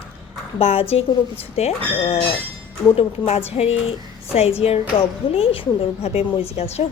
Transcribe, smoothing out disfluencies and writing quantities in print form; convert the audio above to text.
বা যে কোনো কিছুতে মোটামুটি মাঝারি সাইজের টব হলেই সুন্দরভাবে মরিচ গাছটা।